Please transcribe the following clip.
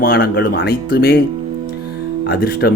அவமானங்களும் அனைத்துமே அதிர்ஷ்டம்.